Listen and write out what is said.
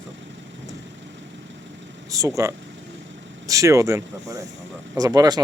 Сука. Ще один. Забереш назад. Забереш.